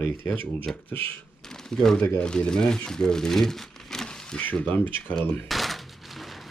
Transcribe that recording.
İhtiyaç olacaktır. Gövde geldi elime. Şu gövdeyi şuradan bir çıkaralım.